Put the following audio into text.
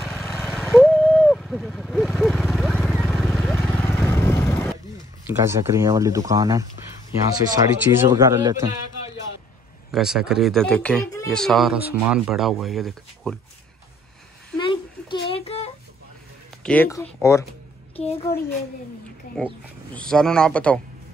Guys Zakaria वाली दुकान है, यहाँ से सारी चीज़ वगैरह लेते हैं। गाइस ज़करिया इधर देखे, ये सारा सामान भरा हुआ है, ये देखे फुल। मैं केक और केक और ये लेनी है। जानू आप बताओ।